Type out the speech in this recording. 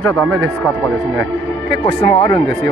じゃダメですかとかですね、結構質問あるんですよ。